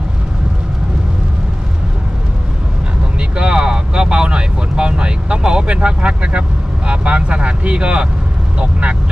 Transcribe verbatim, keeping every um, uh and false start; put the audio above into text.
ตรงนี้ก็ก็เบาหน่อยฝนเบาหน่อยต้องบอกว่าเป็นพักๆนะครับ บางสถานที่ก็ตกหนัก